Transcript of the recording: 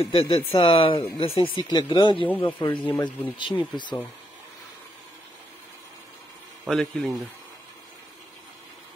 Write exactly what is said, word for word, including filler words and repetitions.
Dessa, dessa encíclia grande, vamos ver uma florzinha mais bonitinha, pessoal. Olha que linda.